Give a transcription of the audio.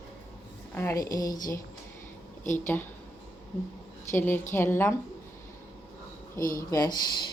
আর এই যে এইটা ছেলের খেললাম, এই ব্যাস।